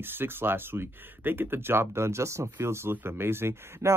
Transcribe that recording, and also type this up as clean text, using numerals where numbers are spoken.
6 last week. They get the job done. Justin Fields looked amazing. Now,